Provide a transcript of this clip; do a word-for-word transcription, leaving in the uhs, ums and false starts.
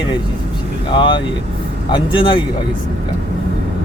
해 주십시오. 아, 예. 안전하게 가겠습니다.